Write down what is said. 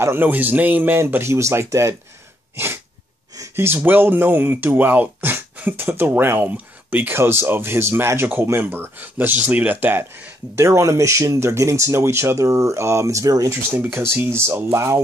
I don't know his name, man, but he was like that. He's well known throughout the realm because of his magical member. Let's just leave it at that. They're on a mission. They're getting to know each other. It's very interesting because he's allowing.